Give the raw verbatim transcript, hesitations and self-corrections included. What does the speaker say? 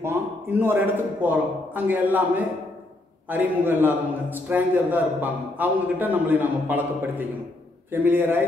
இன்னொரு இடத்துக்கு போகிறோம், அங்கே எல்லாமே அறிமுகம் இல்லாதவங்க, ஸ்ட்ரேஞ்சர் தான் இருப்பாங்க. அவங்கக்கிட்ட நம்மளை நம்ம பழக்கப்படுத்திக்கணும், ஃபெமிலியரைஸ்.